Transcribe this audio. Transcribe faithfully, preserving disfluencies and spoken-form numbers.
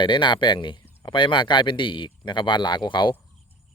ได้นาแป้งนี่เอาไปมากลายเป็นดีอีกนะครับหว่านหลากว่าเขา